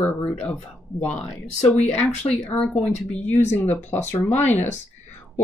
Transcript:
Root of y. So we actually aren't going to be using the plus or minus.